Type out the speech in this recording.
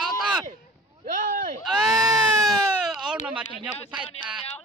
Aub no mas tsim nyog kuv thaij tas.